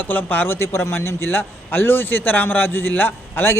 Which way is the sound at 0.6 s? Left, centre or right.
Left.